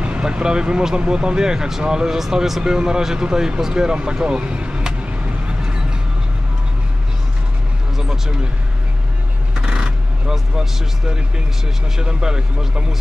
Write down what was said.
Tak prawie by można było tam wjechać, no ale zostawię sobie ją na razie tutaj i pozbieram tak o. Zobaczymy. Raz, dwa, trzy, cztery, pięć, sześć, no 7 belek, chyba że tam.